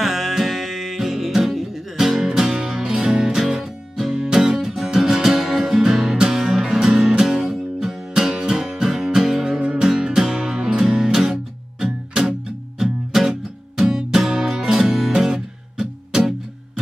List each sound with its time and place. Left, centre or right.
0.0 s music: centre; by 3.3 s right
3.3 s music: centre